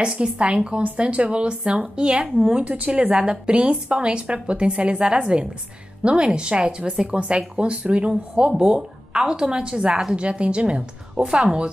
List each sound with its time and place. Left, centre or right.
0.0 s speech: right
2.6 s a woman's voice: right
3.2 s speech: right
11.2 s a woman's voice: centre